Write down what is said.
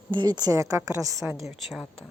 Дивіться, яка краса, дівчата.